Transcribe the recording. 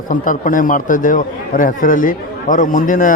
ಸಂತರ್ಪಣೆ ಮಾಡ್ತಾಯಿದ್ದೇವೆ ಅವರ ಹೆಸರಲ್ಲಿ. ಅವರು ಮುಂದಿನ.